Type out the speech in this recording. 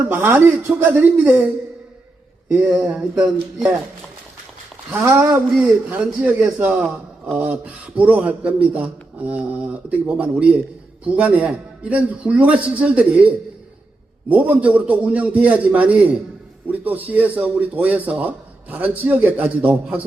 많이 축하드립니다. 예, 일단, 예. 다 우리 다른 지역에서 다 부러워할 겁니다. 어떻게 보면 우리 부간에 이런 훌륭한 시설들이 모범적으로 또 운영돼야지만이 우리 또 시에서 우리 도에서 다른 지역에까지도 확산.